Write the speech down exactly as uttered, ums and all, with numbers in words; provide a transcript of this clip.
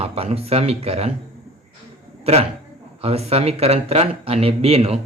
આપવાનું સમીકરણ ત્રણ. હવે સમીકરણ ત્રણ અને બેનો.